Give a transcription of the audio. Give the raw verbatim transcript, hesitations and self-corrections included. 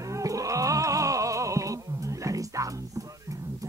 Wow, bloody stumps.